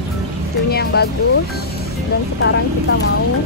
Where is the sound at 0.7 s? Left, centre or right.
Left.